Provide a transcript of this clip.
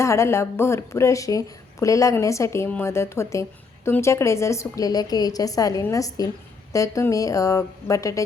झाडाला भरपूर अशी फुले लागण्यासाठी मदत होते. तुमच्याकडे जर सुकलेल्या केळीच्या साली नसतील तर तुम्ही बटाट्याच्या.